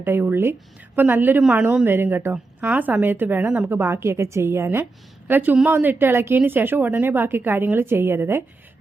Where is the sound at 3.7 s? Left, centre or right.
Right.